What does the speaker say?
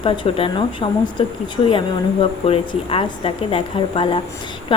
পা ছোটানো সমস্ত কিছুই আমি অনুভব করেছি। আজ তাকে দেখার পালা।